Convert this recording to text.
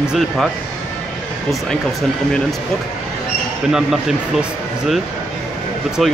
Sillpark, großes Einkaufszentrum hier in Innsbruck, benannt nach dem Fluss Sill. Bezeugen.